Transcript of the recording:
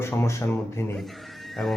সমস্যার মধ্যে নেই এবং।